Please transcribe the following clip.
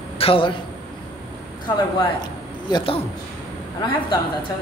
Color. Color what? Your thongs. I don't have thongs, I told